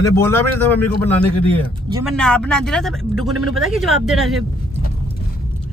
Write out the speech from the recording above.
मैंने बोला भी नहीं था मम्मी को बनाने के लिए। जे मैं ना बनाती ना तो डुगू ने मैंने पता कि जवाब देना सी।